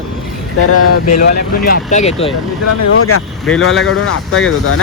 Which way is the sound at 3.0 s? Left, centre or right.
Left.